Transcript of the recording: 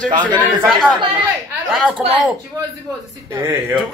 Komawo. Kibozibozi, sit down.